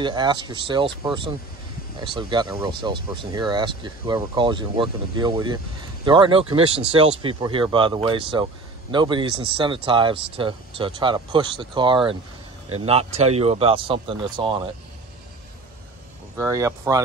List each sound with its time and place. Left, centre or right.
0.0 s speech: centre
16.3 s speech: centre